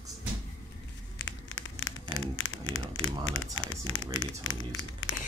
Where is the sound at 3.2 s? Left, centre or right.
Left.